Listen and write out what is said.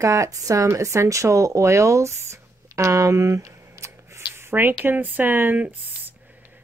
Got some essential oils, frankincense,